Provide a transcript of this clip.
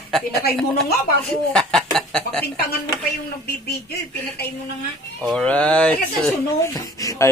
Pinatay mo na nga bago. Pagbintangan mo pa yung nagbibideo, eh, pinatay mo na nga. Alright. Talaga sunog.